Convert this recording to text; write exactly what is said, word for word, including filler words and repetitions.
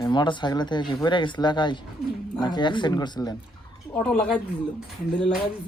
Motor সাইকেলে থেকে কি পড়ে গেছিল কাই নাকি অ্যাক্সিডেন্ট করছিলেন? অটো লাগাই দিছিল, হ্যান্ডেলে লাগাই দিছিল।